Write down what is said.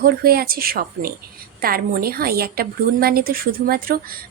হয়ে আছে স্বপ্নে। তার মনে হয় একটা ভ্রূণ মানে তো শুধুমাত্র